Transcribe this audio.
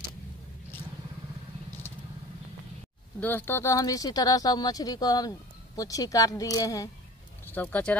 दोस्तों तो हम इसी तरह सब मछली को हम पुच्छी काट दिए हैं, सब कचरा।